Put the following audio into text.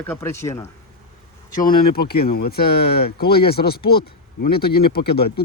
Яка причина? Чого вони не покинули? Це коли є розплод, вони тоді не покидають.